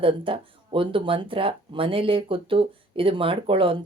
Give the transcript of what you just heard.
ಒಂದು ಮಂತ್ರ ಮನೇಲೇ ಕೂತು ಇದು ಮಾಡ್ಕೊಳ್ಳೋ.